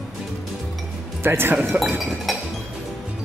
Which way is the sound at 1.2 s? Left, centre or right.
Right.